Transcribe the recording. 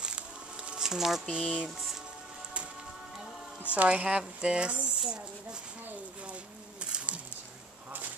Some more beads. So I have this.